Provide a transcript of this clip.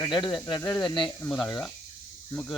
Red lady തന്നെ നമുക്ക് നടുക. നമുക്ക്.